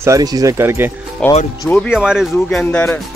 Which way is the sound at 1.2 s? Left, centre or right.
Centre.